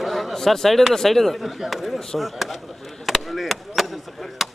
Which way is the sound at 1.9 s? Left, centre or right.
Centre.